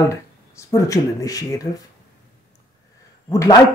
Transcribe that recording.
Spiritual Initiative would like